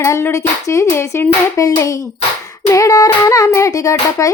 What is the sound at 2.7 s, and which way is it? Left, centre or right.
Child singing, left.